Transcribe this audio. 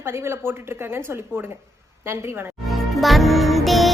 பதிவுகளை போட்டுட்டு இருக்காங்கன்னு சொல்லி போடுங்க. நன்றி, வணக்கம். வந்தே.